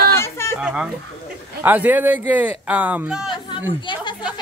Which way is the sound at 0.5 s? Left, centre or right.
Centre.